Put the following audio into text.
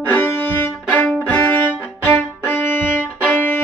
(no speech)